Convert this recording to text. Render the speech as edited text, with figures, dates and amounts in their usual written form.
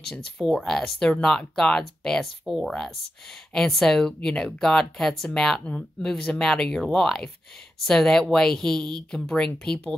For us. They're not God's best for us. And so, you know, God cuts them out and moves them out of your life. So that way he can bring people